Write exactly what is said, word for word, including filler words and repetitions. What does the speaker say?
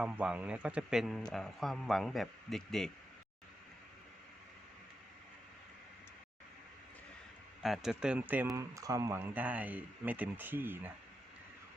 หวังเนี่ยก็จะเป็นความหวังแบบเด็กๆ อาจจะเติมเต็มความหวังได้ไม่เต็มที่นะ